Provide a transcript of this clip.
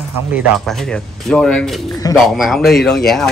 Không đi đọt là thấy được. Vô đọt mà không đi đơn giản không.